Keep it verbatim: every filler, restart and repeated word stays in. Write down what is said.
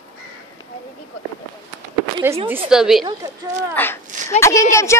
Let's disturb it. I can capture.